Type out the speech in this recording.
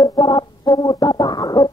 بربه تبع.